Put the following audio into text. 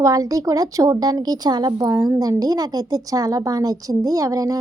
Quality కూడా చూడడానికి చాలా బాగుందండి. నాకైతే చాలా బాగా నచ్చింది. ఎవరైనా.